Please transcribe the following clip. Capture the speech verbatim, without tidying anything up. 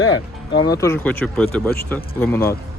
А вона теж хоче пити, бачите, лимонад.